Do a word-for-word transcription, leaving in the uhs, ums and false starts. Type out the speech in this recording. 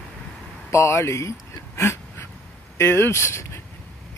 Body is.